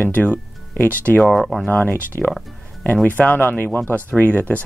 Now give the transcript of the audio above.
Can do HDR or non-HDR. And we found on the OnePlus 3 that this